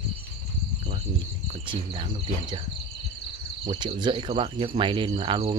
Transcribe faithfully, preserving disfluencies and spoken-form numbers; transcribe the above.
Các bác nhìn con chim đáng đồng tiền chưa? Một triệu rưỡi các bác nhấc máy lên và alo.